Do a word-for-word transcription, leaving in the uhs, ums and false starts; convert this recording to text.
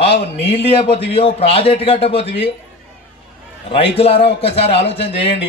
నీళ్ళు ఇవ్వబోతివి, ఓ ప్రాజెక్టు కట్టబోతివి. రైతులారా ఒక్కసారి ఆలోచన చేయండి.